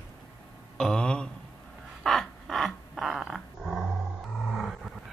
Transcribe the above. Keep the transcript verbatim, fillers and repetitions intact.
Oh.